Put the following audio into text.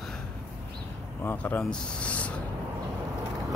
Mga karans.